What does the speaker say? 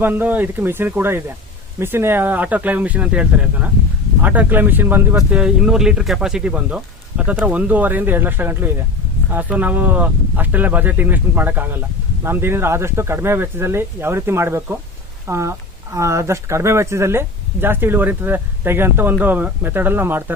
ಬಂದು ಇದಕ್ಕೆ ಮಿಷಿನ್ ಕೂಡ ಇದೆ. Machine auto Clive machine ಅಂತ ಹೇಳ್ತಾರೆ ಅದನ್ನ. Auto Clive machine ಬಂದು ಇವತ್ತು 200 ಲೀಟರ್ ಕೆಪಾಸಿಟಿ ಬಂದು ಹತ್ತತ್ರ 1.5ರಿಂದ 2 ಲಕ್ಷ ಗಂಟ್ಲು ಇದೆ. ಸೊ ನಾವು ಅಷ್ಟೆಲ್ಲ ಬಜೆಟ್ ಇನ್ವೆಸ್ಟ್ಮೆಂಟ್ ಮಾಡೋಕ್ಕಾಗಲ್ಲ. ನಮ್ದೇನಿದ್ರೆ ಆದಷ್ಟು ಕಡಿಮೆ ವೆಚ್ಚದಲ್ಲಿ ಯಾವ ರೀತಿ ಮಾಡಬೇಕು, ಆದಷ್ಟು ಕಡಿಮೆ ವೆಚ್ಚದಲ್ಲಿ ಜಾಸ್ತಿ ಇಳುವರಿ ತೆಗೆಯುವಂಥ ಒಂದು ಮೆಥಡಲ್ಲಿ ನಾವು ಮಾಡ್ತಾ.